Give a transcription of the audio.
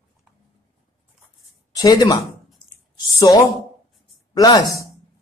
છેદમાં 100 પ્લસ.